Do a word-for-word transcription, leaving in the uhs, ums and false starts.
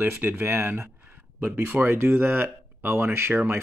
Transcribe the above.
Lifted van. But before I do that, I want to share my